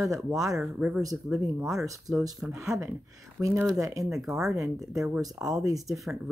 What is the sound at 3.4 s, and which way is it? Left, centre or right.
Speech, centre.